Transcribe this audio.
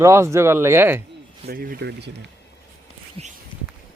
रस जोगार लगे। দেখি ভিডিও দিছি।